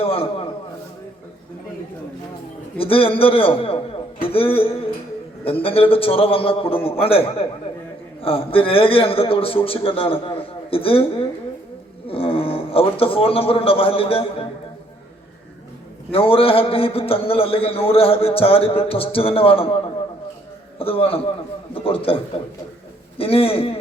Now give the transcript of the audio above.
വേണം. ഇത് എന്തറിയോ, ഇത് എന്തെങ്കിലുമൊക്കെ ചൊറ വന്നാൽ കുടുങ്ങും, വേണ്ടേ? ആ, ഇത് രേഖയാണ്, ഇതൊക്കെ ഇവിടെ സൂക്ഷിക്കേണ്ടതാണ്. ഇത് അവിടുത്തെ ഫോൺ നമ്പർ ഉണ്ടോ മഹലിന്റെ? നൂറെ ഹബീബ് തങ്ങൾ അല്ലെങ്കിൽ നൂറെ ഹബീബ് ചാരിറ്റബിൾ ട്രസ്റ്റ് തന്നെ വേണം, അത് വേണം. ഇത് കൊടുത്തേ. ഇനി.